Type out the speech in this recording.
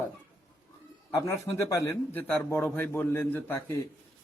আপনারা শুনতে পারলেন যে তার বড় ভাই বললেন যে তাকে